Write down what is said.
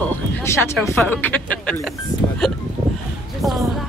Chateau folk. Please. Oh.